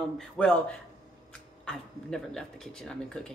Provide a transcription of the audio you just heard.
Well, I've never left the kitchen. I've been cooking.